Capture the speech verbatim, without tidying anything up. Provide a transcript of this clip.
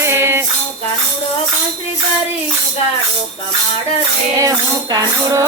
રે. હું કાનુડો બંસરી ધરી ઉગાડો કમાડ રે. હું કાનુડો.